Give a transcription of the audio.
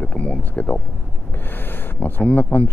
ると思うんですけど、まあ、そんな感じ。